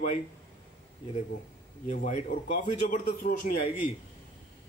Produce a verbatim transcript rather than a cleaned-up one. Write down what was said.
भाई, ये देखो ये व्हाइट और काफी जबरदस्त रोशनी आएगी।